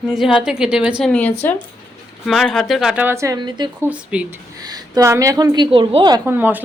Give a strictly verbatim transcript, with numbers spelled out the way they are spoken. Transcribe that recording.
নিজে হাতে কেটে বেছে নিয়েছে। মার হাতের কাটা বাছা এমনিতে খুব স্পিড। তো আমি এখন কি করব, এখন মশলা।